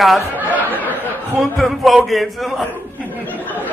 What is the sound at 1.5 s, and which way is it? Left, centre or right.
A man's voice, centre.